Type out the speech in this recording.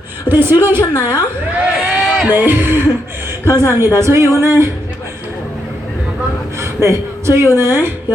어떻게 즐거우셨나요? 네. 감사합니다. 저희 오늘.